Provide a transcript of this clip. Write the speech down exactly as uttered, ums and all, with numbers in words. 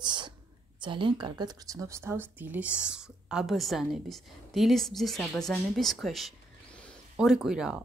ძალიან კარგად გრძნობს თავს დილის აბაზანების, დილის მზის აბაზანების ქვეშ. ორი კვირა.